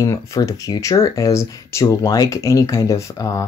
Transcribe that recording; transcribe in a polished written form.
For the future is to like any kind of